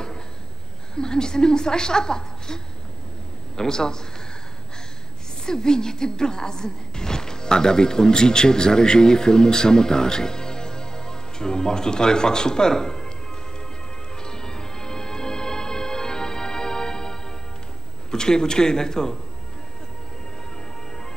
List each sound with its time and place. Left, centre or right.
0.9 s a woman's voice: left
5.4 s speech: left
14.2 s music: left
18.1 s a woman's voice: left